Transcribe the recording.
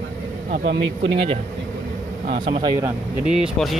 Apa mie kuning aja? Nah, sama sayuran. Jadi porsinya.